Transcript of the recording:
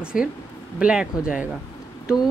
फिर ब्लैक हो जाएगा। तो।